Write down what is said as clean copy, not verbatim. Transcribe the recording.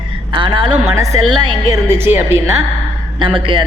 ஆனாலும் மனசெல்லாம் எங்கே இருந்துச்சு அப்படின்னா நமக்கு.